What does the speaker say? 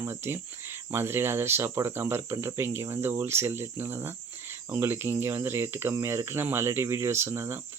மத்தியும் மதுரையில் அதர் ஷாப்போட கம்பேர் பண்ணுறப்ப இங்கே வந்து ஹோல்சேல் ரேட்னால தான் உங்களுக்கு இங்கே வந்து ரேட்டு கம்மியாக இருக்குது. நம்ம ஆல்ரெடி வீடியோ சொன்னதான்.